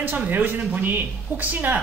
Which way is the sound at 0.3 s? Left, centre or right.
Right.